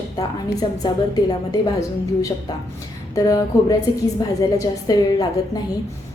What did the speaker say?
शकता आणि चमचाभर तेलामध्ये भाजून घेऊ शकता. तर खोबऱ्याचे किस भाजायला जास्त वेळ लागत नाही.